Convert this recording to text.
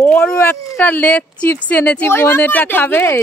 বড় একটা লেজ চিপস এনেছি, বোন এটা খাবে।